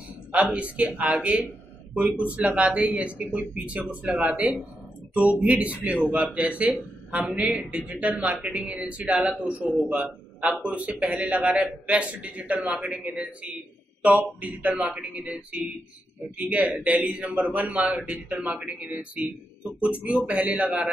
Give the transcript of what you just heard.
अब इसके आगे कोई कुछ लगा दे या इसके कोई पीछे कुछ लगा दे तो भी डिस्प्ले होगा। अब जैसे हमने digital marketing agency डाला तो शो होगा, आपको इससे पहले लगा रहा है best digital marketing agency, top digital marketing agency, ठीक है, Delhi number 1 digital marketing agency, तो कुछ भी वो पहले लगा रहा।